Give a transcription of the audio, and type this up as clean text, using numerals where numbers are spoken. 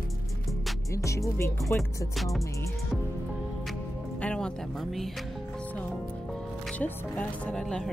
And she will be quick to tell me, I don't want that, mommy. So it's just best that I let her.